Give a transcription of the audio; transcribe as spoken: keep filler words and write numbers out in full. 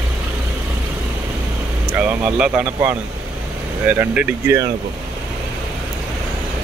അതാ നല്ല തണുപ്പാണ്, രണ്ട് ഡിഗ്രിയാണ് ഇപ്പം.